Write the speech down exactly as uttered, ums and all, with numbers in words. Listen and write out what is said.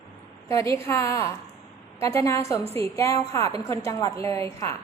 สวัสดีค่ะ กาญจนาสมศรีแก้วค่ะ เป็นคนจังหวัดเลยค่ะ